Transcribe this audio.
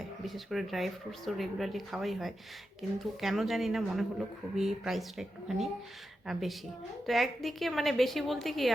বিশেষ করে dry fruits তো রেগুলারলি খাওয়াই হয়, কিন্তু কেন জানি না মনে হলো খুবই প্রাইসটা একটুখানি বেশি। তো একদিকে মানে বেশি বলতে কি,